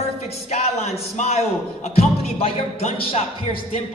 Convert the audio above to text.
Perfect skyline smile, accompanied by your gunshot pierced dimple.